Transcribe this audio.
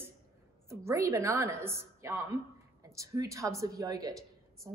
3 bananas, yum, and 2 tubs of yogurt. So